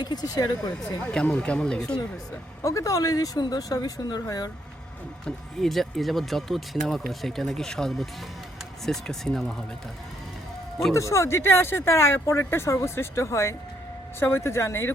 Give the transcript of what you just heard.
দেখেছি, শেয়ারও করেছি। কেমন কেমন লেগেছে? সুন্দর হয়েছে। ওকে তো অলরেডি সুন্দর, সবই সুন্দর হয় ওর। মানে এ যাবৎ যত সিনেমা করেছে, এটা নাকি সর্বশ্রেষ্ঠ সিনেমা হবে তার। ওর তো যেটা আসে তার পরেরটা সর্বশ্রেষ্ঠ হয়, সবাই তো জানে।